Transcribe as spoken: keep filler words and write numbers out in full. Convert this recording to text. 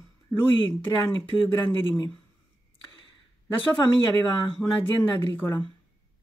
Lui tre anni più grande di me. La sua famiglia aveva un'azienda agricola.